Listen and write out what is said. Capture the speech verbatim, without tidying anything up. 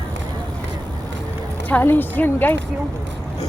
Challenge yan, guys, yung.